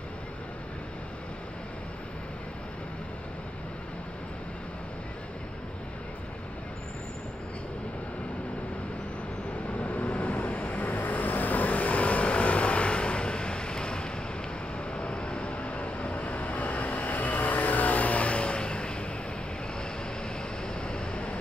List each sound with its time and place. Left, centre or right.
9.7 s vehicle: left
20.6 s vehicle: left